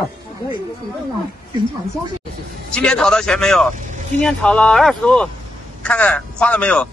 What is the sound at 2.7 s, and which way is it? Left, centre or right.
Speech, centre.